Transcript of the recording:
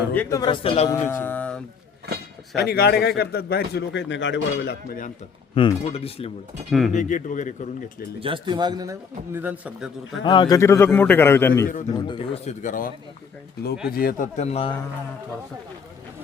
एकदम रस्ता लागूनच आहे. आणि गाड्या काय करतात, बाहेरचे लोक आहेत ना, गाड्या वळवायला आतमध्ये आणतात मोठं दिसल्यामुळे. गेट वगैरे करून घेतलेले. जास्ती मागणी नाही, पण निदान सध्या तुर्तास. हा, गतिरोधक मोठे करावे त्यांनी. मोठं व्यवस्थित करावा. लोक जे येतात त्यांना थोडंसं.